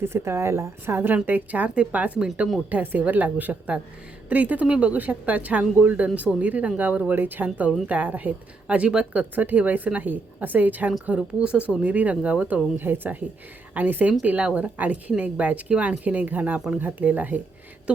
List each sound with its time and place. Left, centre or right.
0.0 s a woman's voice: right
1.0 s a woman's voice: right
9.3 s a woman's voice: right
12.7 s a woman's voice: right